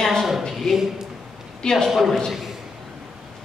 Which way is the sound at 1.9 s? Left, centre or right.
Centre.